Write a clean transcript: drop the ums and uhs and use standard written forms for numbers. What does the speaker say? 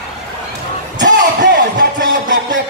Táwọn boys bá tọ́ gbọ́ pé.